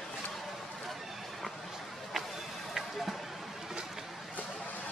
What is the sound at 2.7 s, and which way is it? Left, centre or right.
Basketball bounce, centre.